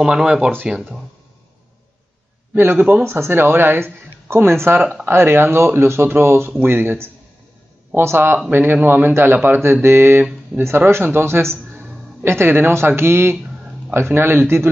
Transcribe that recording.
9%. Bien, lo que podemos hacer ahora es comenzar agregando los otros widgets. Vamos a venir nuevamente a la parte de desarrollo. Entonces, este que tenemos aquí, al final el título.